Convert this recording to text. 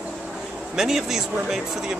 Many of these were made for the